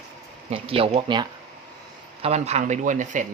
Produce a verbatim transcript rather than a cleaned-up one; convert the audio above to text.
เนี่ยเกลียวพวกเนี้ย ถ้ามันพังไปด้วยเนี่ยเสร็จ